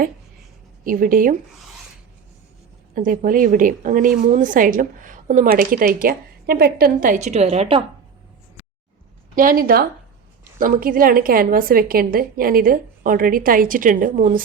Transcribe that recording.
ഇവിടെയും അതേപോലെ ഇവിടെയും, അങ്ങനെ ഈ മൂന്ന് സൈഡിലും ഒന്ന് മടക്കി തയ്ക്കുക. ഞാൻ പെട്ടെന്ന് തയ്ച്ചിട്ട് വരാം കേട്ടോ. ഞാനിതാ നമുക്കിതിലാണ് ക്യാൻവാസ് വെക്കേണ്ടത്. ഞാനിത് ഓൾറെഡി തയ്ച്ചിട്ടുണ്ട് മൂന്ന്.